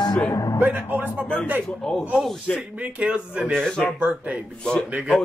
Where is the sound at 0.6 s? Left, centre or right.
Right.